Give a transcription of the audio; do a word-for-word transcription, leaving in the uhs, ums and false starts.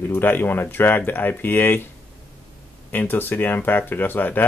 You do that, you want to drag the I P A into Cydia Impactor just like that.